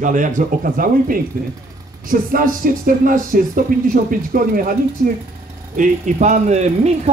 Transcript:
Ale jakże okazały i piękny. 16, 14, 155 koni mechanicznych i pan Michał.